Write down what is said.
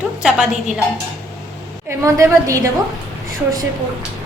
একটু চাপা দিয়ে দিলাম। এর মধ্যে এবার দিয়ে দেবো সর্ষে।